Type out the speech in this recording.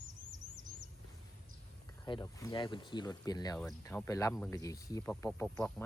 ใครดอกคุณยายเพิ่นขี่รถเปลี่ยนแล้วบัดเขาไปรับมันก็สิขี่ปอกปอกปอกปอกมา